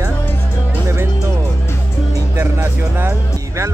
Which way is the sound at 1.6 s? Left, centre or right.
Left.